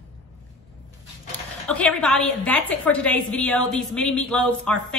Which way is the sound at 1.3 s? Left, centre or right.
Centre.